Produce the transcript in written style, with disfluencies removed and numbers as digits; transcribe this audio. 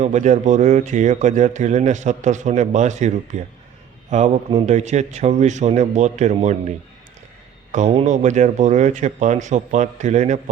બજાર ભાવ રહ્યો છે 1000થી લઈને 1782 રૂપિયા. આવક નોંધાઈ છે 2672 મણની. ઘઉંનો બજાર ભાવ રહ્યો છે 505થી લઈને.